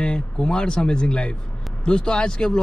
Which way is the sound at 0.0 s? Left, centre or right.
Left.